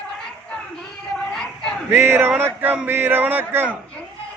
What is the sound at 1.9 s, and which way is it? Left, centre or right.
A man's voice, right.